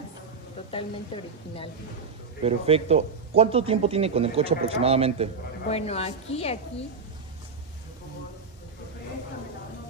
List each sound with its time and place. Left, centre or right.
0.7 s a woman's voice: centre
2.4 s speech: right
5.7 s a woman's voice: left